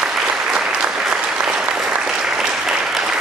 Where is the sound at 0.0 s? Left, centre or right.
Centre.